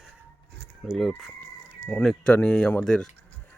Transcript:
এগুলো অনেকটা নিয়েই আমাদের।